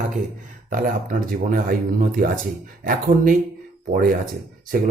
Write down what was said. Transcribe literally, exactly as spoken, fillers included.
থাকে, তাহলে আপনার জীবনে আয় উন্নতি আছেই, এখন নেই পরে আছে, সেগুলো।